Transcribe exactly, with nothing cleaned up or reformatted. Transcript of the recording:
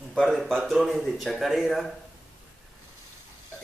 Un par de patrones de chacarera.